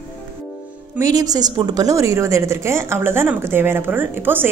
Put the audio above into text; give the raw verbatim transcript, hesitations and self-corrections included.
Medium size பூண்டு பல்லு ஒரு இருபது எடுத்திருக்கேன். அவ்வளோதான் நமக்கு தேவையான பொருள். இப்போது.